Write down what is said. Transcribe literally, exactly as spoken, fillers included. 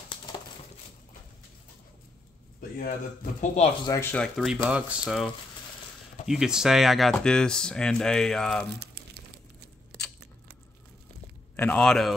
But yeah, the, the pull box was actually like three bucks, so you could say I got this and a um, an auto.